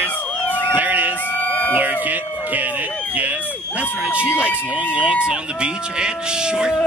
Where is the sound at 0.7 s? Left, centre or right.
Right.